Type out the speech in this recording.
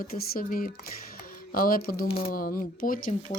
Собі. Але подумала, ну потім.